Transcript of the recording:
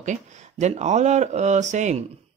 Okay, then all are same.